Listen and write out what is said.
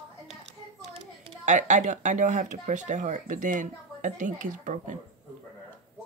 I don't have to press that hard, but then I think it's broken.